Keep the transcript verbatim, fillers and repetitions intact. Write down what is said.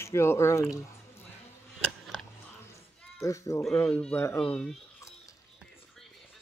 Still early. It's still early, but um.